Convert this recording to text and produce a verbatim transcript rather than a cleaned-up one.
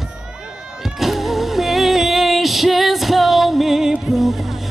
Call me anxious, call me broke.